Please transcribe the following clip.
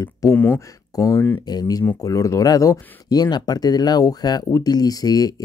pomo con el mismo color dorado, y en la parte de la hoja utilicé